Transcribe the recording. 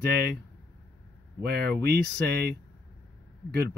Day where we say goodbye.